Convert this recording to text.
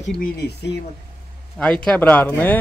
Chaminé em cima. Aí quebraram, né?